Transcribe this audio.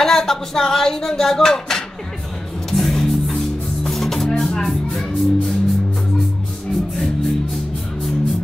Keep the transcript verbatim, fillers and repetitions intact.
Wala, tapos na kainan, gago.